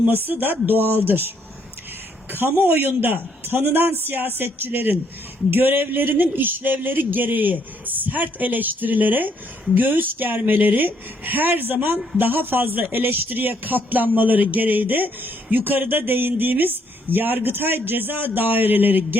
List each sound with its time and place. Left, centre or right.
0.3 s speech: right
2.4 s speech: right